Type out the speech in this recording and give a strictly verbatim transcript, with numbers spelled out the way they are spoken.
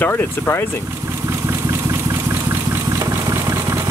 Started, surprising.